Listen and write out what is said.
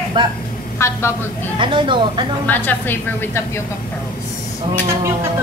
Hot bubble tea. Ano no? Anong Matcha flavor with tapioca pearls. Oh. Tapioca.